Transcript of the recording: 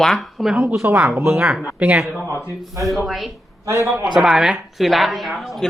วะทำไมห้องกูสว่างกว่ามึงอ่ะ เป็นไง ต้องเอาที่น่าจะต้อง สวย น่าจะต้องเอา สบายไหมคืนละ คืน